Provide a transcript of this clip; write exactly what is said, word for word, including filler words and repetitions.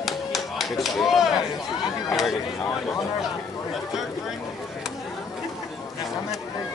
Good shit. I gotta get some.